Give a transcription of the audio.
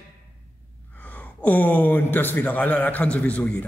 Und das Wideralala kann sowieso jeder.